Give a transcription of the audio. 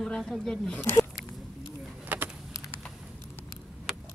Rasa dyan eh.